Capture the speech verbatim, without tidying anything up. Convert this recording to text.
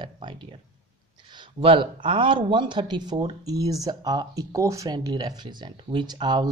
My dear. Well, R one thirty-four is a eco-friendly refrigerant, which I will